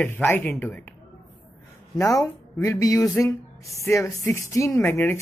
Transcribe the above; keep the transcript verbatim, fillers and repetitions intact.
Get right into it. Now we'll be using sixteen magnetic